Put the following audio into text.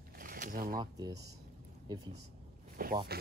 is unlock this if he's cooperative.